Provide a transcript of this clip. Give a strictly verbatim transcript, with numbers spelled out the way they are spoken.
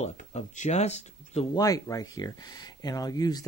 Of just the white right here, and I'll use